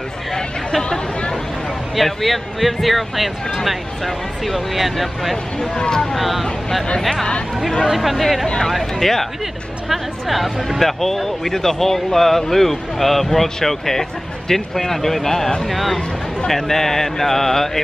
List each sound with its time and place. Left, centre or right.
2.0 s speech: centre
5.8 s speech: left
6.1 s speech: centre
9.0 s speech: centre
9.8 s speech: centre
15.7 s speech: centre